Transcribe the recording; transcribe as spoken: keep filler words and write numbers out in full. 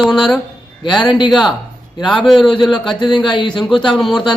ఉన్నారు. గ్యారంటీగా రాబోయే రోజుల్లో ఖచ్చితంగా ఈ శంకుస్థాపన ముహూర్తాన్ని.